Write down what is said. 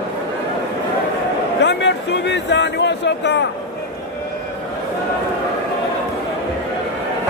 Jean Subiza ni wasoka.